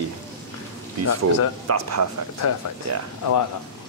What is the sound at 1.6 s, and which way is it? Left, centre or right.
Speech, right.